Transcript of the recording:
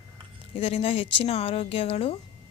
ಇದರಿಂದ ಹೆಚ್ಚಿನ ಆರೋಗ್ಯಗಳು.